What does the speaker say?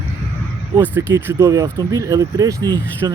Ось такий чудовий автомобіль, електричний, що